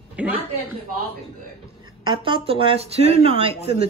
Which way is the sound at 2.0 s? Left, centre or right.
Centre.